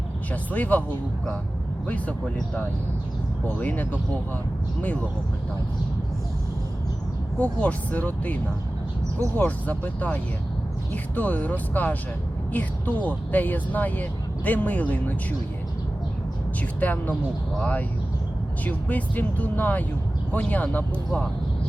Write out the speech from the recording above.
Щаслива голубка високо літає, полине до Бога милого питає. Кого ж сиротина, кого ж запитає, і хто їй розкаже, і хто теє знає, де милий ночує? Чи в темному гаю, чи в бистрім Дунаю коня напува?